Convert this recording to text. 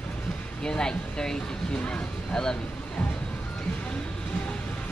Give me like 30 to 2 minutes. I love you.